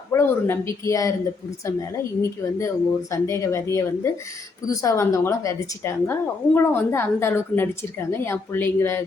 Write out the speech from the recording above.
அவ்வளோ ஒரு நம்பிக்கையாக இருந்த புருஷன் மேலே இன்றைக்கி வந்து அவங்க ஒரு சந்தேக விதையை வந்து புதுசாக வந்தவங்களாம் விதைச்சிட்டாங்க. அவங்களும் வந்து அந்த அளவுக்கு நடிச்சிருக்காங்க. என் பிள்ளைங்கள.